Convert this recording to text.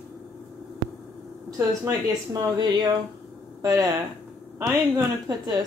So this might be a small video, but I am going to put this